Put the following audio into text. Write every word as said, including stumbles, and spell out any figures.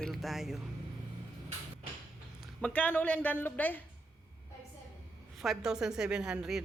Tayo. Magkano uli ang Dunlop, day? five thousand seven hundred.